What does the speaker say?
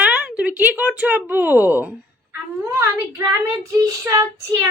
তুমি কি করছো আব্বু? আম্মু, আমি গ্রামের দৃশ্য আঁকছি।